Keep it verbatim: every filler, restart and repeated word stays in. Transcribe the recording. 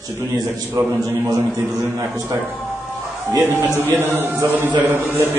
Czy tu nie jest jakiś problem, że nie możemy tej drużyny jakoś tak w jednym meczu jeden zawodnik zagra lepiej,